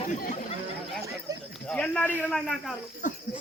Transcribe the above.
என்ன அடிக்கிறேன்னா என்ன காரணம்?